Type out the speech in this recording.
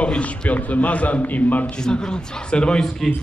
Piotr Mazan i Marcin Serwoński.